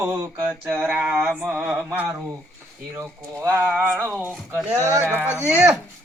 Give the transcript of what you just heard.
કચરામાં, મારો હીરો ખોવાણો કચરામાં. ગપાજી.